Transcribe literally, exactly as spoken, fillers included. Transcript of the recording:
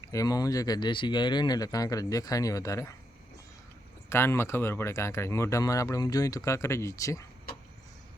એમાં શું છે કે દેશી ગાય રહી ને એટલે કાંકરેજ દેખાય નહીં વધારે. કાનમાં ખબર પડે કાંકરેજ, મોઢામાં આપણે જોઈએ તો કાંકરેજ જ છે.